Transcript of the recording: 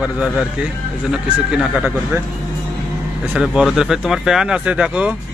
যাবে আর কি, এই জন্য কিছু কেনাকাটা করবে। এছাড়া বড়দের ফের তোমার প্যান আছে দেখো।